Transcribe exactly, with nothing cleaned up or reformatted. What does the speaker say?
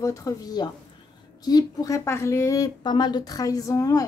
Votre vie, qui pourrait parler pas mal de trahison.